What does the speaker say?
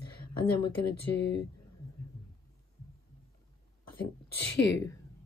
And then we're going to do, I think, two.